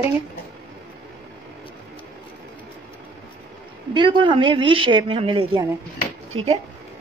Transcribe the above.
करेंगे। बिल्कुल हमें वी शेप में हमने लेके आना है, ठीक है।